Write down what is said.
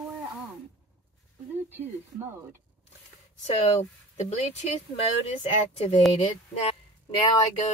On. Bluetooth mode. So the Bluetooth mode is activated. Now I go